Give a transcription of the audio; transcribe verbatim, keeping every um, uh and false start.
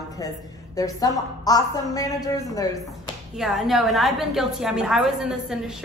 Because there's some awesome managers and there's Yeah, no, and I've been guilty. I mean, I was in this industry.